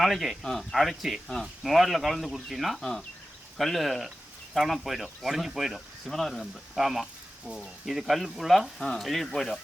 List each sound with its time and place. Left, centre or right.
0.0 s speech: centre